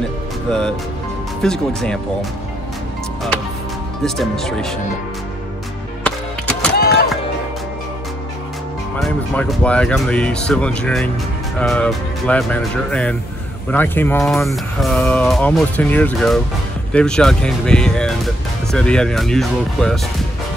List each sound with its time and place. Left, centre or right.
0.5 s speech: centre
4.0 s speech: centre
6.0 s music: centre
6.8 s music: left
8.9 s speech: centre